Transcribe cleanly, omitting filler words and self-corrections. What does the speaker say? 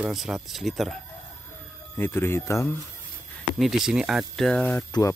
Kurang 100 liter. Ini duri hitam. Ini di sini ada 20.